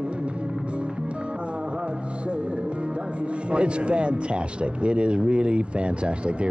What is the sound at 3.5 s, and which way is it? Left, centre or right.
Speech, right.